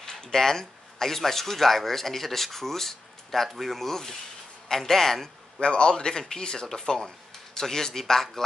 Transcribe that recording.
Then I use my screwdrivers, and these are the screws that we removed. And then we have all the different pieces of the phone. So here's the back glass.